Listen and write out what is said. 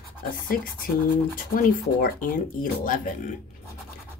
A 16, 24, and 11.